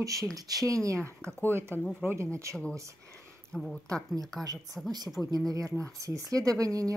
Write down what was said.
Лечение какое-то, ну, вроде началось. Вот так мне кажется. Ну, сегодня, наверное, все исследования.